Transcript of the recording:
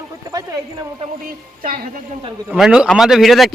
করতে পাই তো এই দিনে মোটামুটি 4000 জন চান করতে। মানে আমাদের ভিডিও।